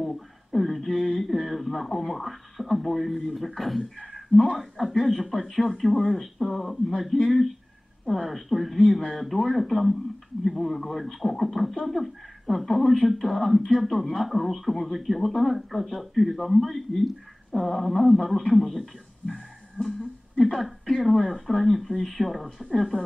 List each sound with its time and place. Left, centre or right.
0.0 s a sound: centre
3.3 s speech: centre
19.8 s speech: right
20.3 s speech: centre
22.9 s speech: left